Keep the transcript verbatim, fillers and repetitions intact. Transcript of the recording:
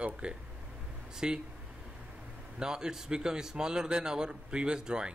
Okay. See, now it's become smaller than our previous drawing.